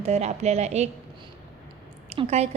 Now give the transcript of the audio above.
आपल्याला एक काय.